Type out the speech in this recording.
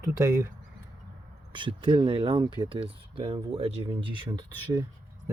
Tutaj przy tylnej lampie to jest BMW E93.